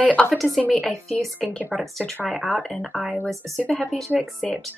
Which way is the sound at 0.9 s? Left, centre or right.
Centre.